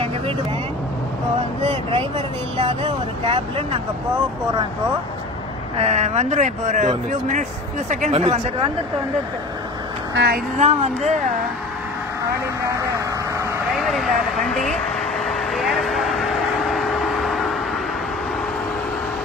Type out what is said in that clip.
எங்கள் வீடு இப்போ வந்து டிரைவர் இல்லாத ஒரு கேப்ல நாங்கள் போக போகிறோம். இப்போ வந்துடும். இப்போ ஒரு few minutes, few seconds வந்துட்டு. இதுதான் வந்து ஆள் இல்லாத, டிரைவர் இல்லாத வண்டி. ஏற.